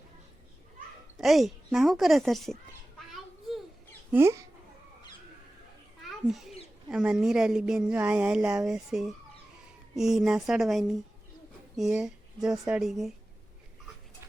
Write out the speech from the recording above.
એ ના, શું કરે હર્ષિત? હે, આમાં નિરાલી બેન જો અહીંયા હાલ્યા આવે છે. ઈ ના સડવાની, એ જો સડી ગઈ.